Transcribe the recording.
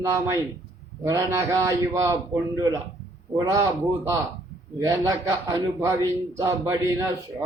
పురణః ఇవ పుండుల పురాభూత వెనక అనుభవించబడిన.